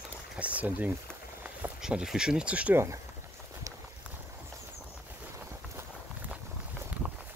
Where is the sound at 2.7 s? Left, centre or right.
Right.